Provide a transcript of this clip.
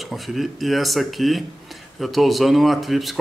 Conferir. E essa aqui eu estou usando uma tríplice.